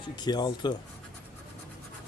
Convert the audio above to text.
2'ye 6.